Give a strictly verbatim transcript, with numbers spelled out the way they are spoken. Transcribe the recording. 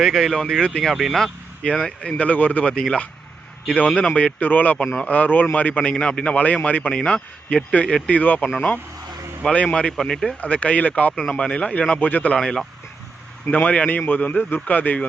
ஒரே கையில் வந்து இழுத்தீங்க அப்படின்னா இந்த அளவுக்கு வருது பார்த்தீங்களா? இதை வந்து நம்ம எட்டு ரோலாக பண்ணணும். அதாவது ரோல் மாதிரி பண்ணிங்கன்னா அப்படின்னா வளையம் மாதிரி பண்ணிங்கன்னா எட்டு எட்டு இதுவாக பண்ணணும். வளையம் மாதிரி பண்ணிவிட்டு அதை கையில் காப்பில் நம்ம அணியலாம், இல்லைனா புஜத்தில் அணியலாம். இந்த மாதிரி அணியும் போது வந்து துர்காதேவி.